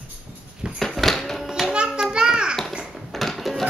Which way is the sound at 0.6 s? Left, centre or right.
Right.